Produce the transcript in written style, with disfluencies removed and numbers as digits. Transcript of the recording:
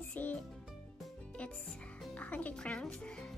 See, it's 100 crowns.